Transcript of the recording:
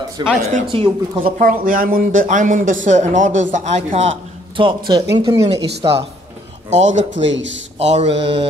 I speak to you because apparently I'm under certain orders that I can't talk to in-community staff or the police or